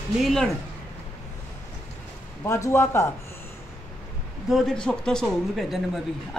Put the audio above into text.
Linen बाजुआ का 2 दिन सुख तो सोऊंगी दिन में भी।